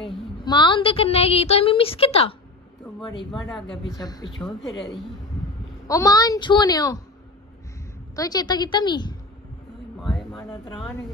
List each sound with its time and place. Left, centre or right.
0.5 s a woman's voice: centre
3.2 s speech: centre
4.0 s a woman's voice: centre
4.7 s speech: centre
5.9 s a woman's voice: centre
8.2 s a woman's voice: centre
10.3 s speech: centre